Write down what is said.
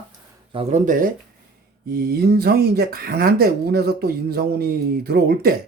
자, 그런데 이 인성이 이제 강한데 운에서 또 인성운이 들어올 때.